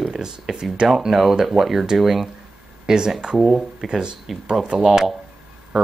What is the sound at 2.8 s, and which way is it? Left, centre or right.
Speech, centre.